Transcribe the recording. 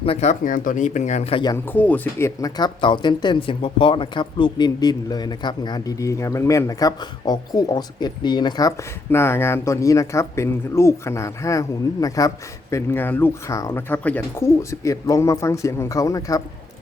นะครับงานตัวนี้เป็นงานขยันคู่ 11 นะครับเต่าเต้นๆเสียงเพราะๆนะครับลูกดิ้นดิ้นเลยนะครับงานดีๆ งานแม่นๆนะครับออกคู่ออก 11 ดีนะครับหน้างานตัวนี้นะครับเป็นลูกขนาด 5 หุนนะครับเป็นงานลูกขาวนะครับ ขยันคู่ 11 ลองมาฟังเสียงของเขานะครับ